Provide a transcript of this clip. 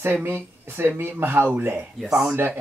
Semi Mhaule, Yes. Founder